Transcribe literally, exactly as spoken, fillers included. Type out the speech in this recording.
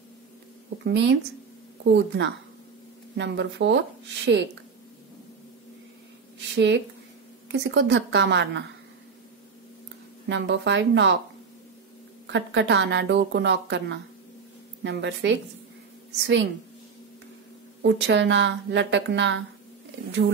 Means कूदना। Number four shake. Shake किसी को धक्का मारना। Number five knock, खटखटाना, door को नॉक करना। Number six swing, उछलना, लटकना, झूलना।